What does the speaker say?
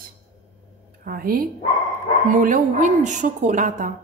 هاهي ملون شوكولاتة.